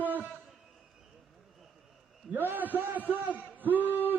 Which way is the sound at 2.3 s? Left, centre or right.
Right.